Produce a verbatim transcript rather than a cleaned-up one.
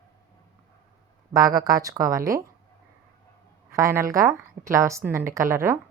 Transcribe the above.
బాగా కాచుకోవాలి. ఫైనల్గా ఇట్లా వస్తుందండి కలరు.